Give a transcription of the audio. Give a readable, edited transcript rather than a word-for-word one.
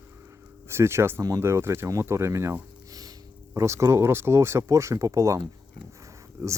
В свій час на Мондео 3 мотор я міняв. Розколовся поршень пополам.